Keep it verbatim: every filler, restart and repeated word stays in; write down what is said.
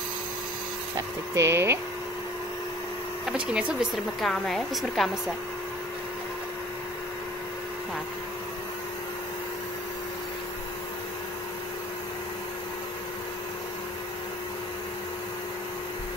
Tak teď ty. A počkej, něco vysmrkáme, vysmrkáme se. Tak.